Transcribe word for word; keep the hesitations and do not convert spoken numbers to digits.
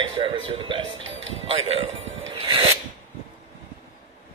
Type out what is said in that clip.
Thanks, Travis. You're the best. I know.